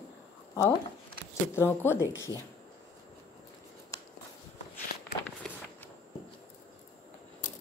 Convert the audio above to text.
और चित्रों को देखिए।